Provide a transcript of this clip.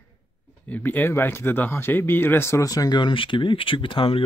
Bir ev belki de daha şey bir restorasyon görmüş gibi, küçük bir tamir.